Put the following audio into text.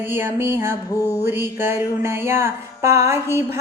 भूरि करुणया पाहि.